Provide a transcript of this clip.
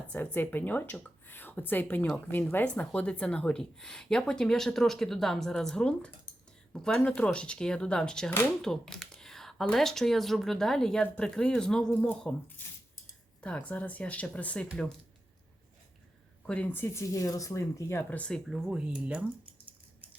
Це цей пеньочок, оцей пеньок, він весь знаходиться на горі. Я ще трошки додам зараз ґрунт, буквально трошечки я додам ще ґрунту. Але що я зроблю далі, я прикрию знову мохом. Так, зараз я ще присиплю корінці цієї рослинки, я присиплю вугіллям.